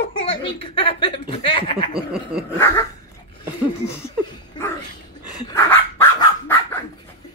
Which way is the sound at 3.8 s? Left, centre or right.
Centre.